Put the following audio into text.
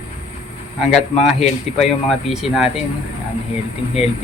Hanggat mga healthy pa yung mga PC natin. Yan, healthy healthy.